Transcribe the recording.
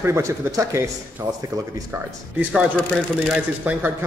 Pretty much it for the tuck case. Now let's take a look at these cards. These cards were printed from the United States Playing Card